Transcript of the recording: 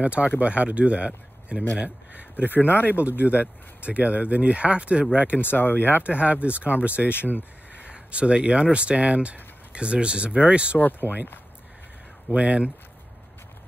Going to talk about how to do that in a minute. But if you're not able to do that together, then you have to reconcile, you have to have this conversation so that you understand, because there's this very sore point when